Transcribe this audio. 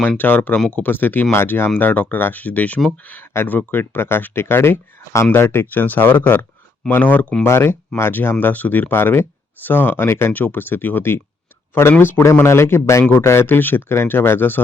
मंचावर प्रमुख उपस्थिती माजी आमदार डॉक्टर आशिष देशमुख, ॲडव्होकेट प्रकाश टेकाडे, आमदार टेकचंद सावरकर, मनोहर कुंभारे, माजी आमदार सुधीर पारवे सह अनेकांची उपस्थिती होती. फडणवीस पुढे म्हणाले की बँक घोटाळ्यातील शेतकऱ्यांच्या व्याजासह.